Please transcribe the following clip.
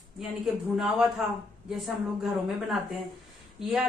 यानी कि भुना हुआ था, जैसे हम लोग घरों में बनाते हैं। ये।